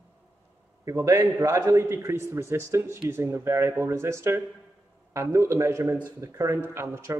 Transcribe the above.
We will then gradually decrease the resistance using the variable resistor and note the measurements for the current and the